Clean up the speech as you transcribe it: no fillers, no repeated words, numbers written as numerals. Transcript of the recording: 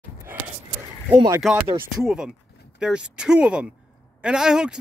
Oh my God, there's two of them. There's two of them. And I hooked